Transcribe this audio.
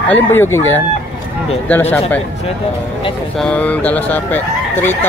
Alin ba yung ganyan? Hindi. Dalasape. Isang dalasape.